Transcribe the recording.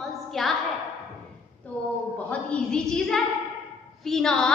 क्या है? तो बहुत ही इजी चीज है। फिनॉल।